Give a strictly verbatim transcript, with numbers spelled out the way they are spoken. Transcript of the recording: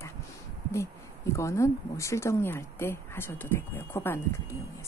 네, 이거는 뭐 실정리할 때 하셔도 되고요. 코바늘을 이용해서.